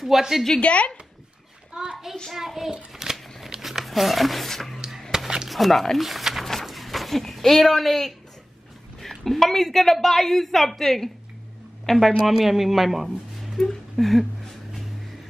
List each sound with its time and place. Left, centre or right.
0.0 s a child's voice: centre
0.6 s speech: left
1.7 s hands: right
2.3 s a child's voice: centre
3.0 s shuffling cards: centre
3.6 s a sound: centre
4.5 s a woman's voice: centre
5.1 s a sound: centre
5.5 s a woman's voice: centre
12.3 s speech: centre
13.9 s a sound: centre